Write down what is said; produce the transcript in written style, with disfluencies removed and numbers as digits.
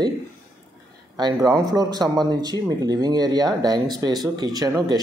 And ground ఫ్లోర్కి సంబంధించి మీకు living area, dining space, kitchen, guest.